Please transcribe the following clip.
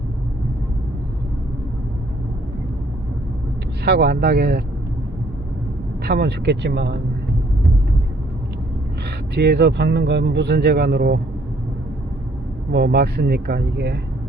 사고 안 나게 타면 좋겠지만 뒤에서 박는 건 무슨 재간으로 뭐 막습니까 이게.